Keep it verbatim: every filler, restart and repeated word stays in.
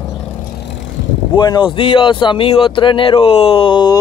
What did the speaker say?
Buenos días, amigo trenero.